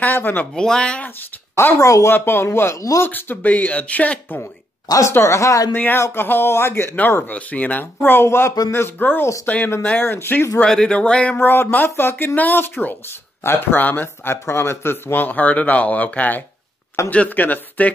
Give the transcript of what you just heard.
Having a blast. I roll up on what looks to be a checkpoint. I start hiding the alcohol. I get nervous, you know. Roll up and this girl standing there and she's ready to ramrod my fucking nostrils. I promise this won't hurt at all, okay? I'm just gonna stick